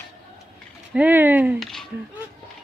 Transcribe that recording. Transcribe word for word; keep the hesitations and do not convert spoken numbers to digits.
Eh.